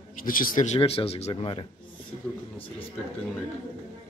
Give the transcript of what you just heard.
Și de ce se tergiversează examinarea? Sigur că nu se respectă nimic.